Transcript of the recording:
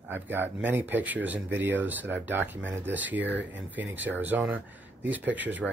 I've got many pictures and videos that I've documented this here in Phoenix, Arizona. These pictures right